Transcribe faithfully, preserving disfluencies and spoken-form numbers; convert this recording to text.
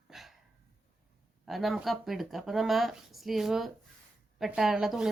അത് നമുക്ക് അപ്പം എടുക്കാം. അപ്പം നമ്മൾ സ്ലീവ് വെട്ടാനുള്ള തുണി.